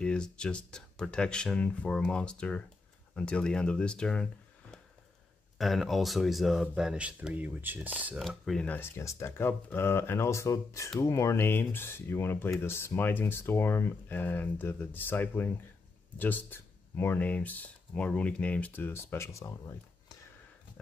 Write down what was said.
Is just protection for a monster until the end of this turn. And also is a banish 3, which is pretty nice, can stack up. And also two more names. You want to play the Smiting Storm and the Discipling. Just more names, more runic names to special summon, right?